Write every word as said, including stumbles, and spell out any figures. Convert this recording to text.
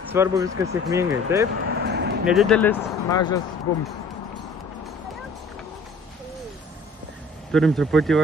Svarbu viskas sėkmingai, taip? Nedidelis, mažas bum. Turim truputį.